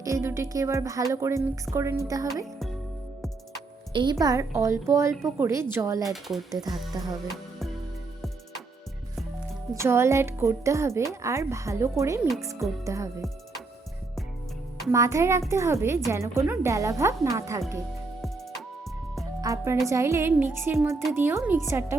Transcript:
এই দুটিকে এবার ভালো করে মিক্স করে নিতে হবে। এইবার অল্প অল্প করে জল অ্যাড করতে থাকতে হবে। জল অ্যাড করতে হবে আর ভালো করে মিক্স করতে হবে। মাথায় রাখতে হবে যেন কোনো ডেলা ভাব না থাকে। আপনারা চাইলে মিক্সির মধ্যে দিয়েও মিক্সারটা